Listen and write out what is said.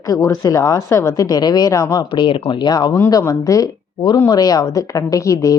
ஒரு சில ஆசை வந்து நிறைவேறாமல் அப்படியே இருக்கும் இல்லையா, அவங்க வந்து ஒரு முறையாவது கண்டகி